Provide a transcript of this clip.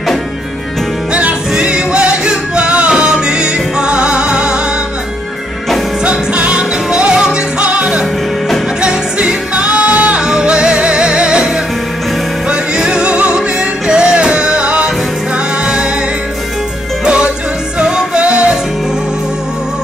And I see where you brought me from. Sometimes the road gets harder, I can't see my way. But you've been there all the time. Lord, you're so merciful.